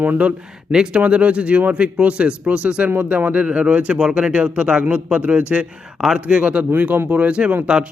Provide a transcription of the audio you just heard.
মণ্ডল। Next আমাদের রয়েছে geomorphic প্রসেসের মধ্যে আমাদের রয়েছে ভলকানিটি অর্থাৎ আগ্নুৎপাত রয়েছে, আর্থকুয়েক অর্থাৎ ভূমিকম্প রয়েছে, এবং তার